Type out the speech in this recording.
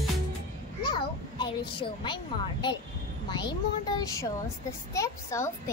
Now I will show my model. My model shows the steps of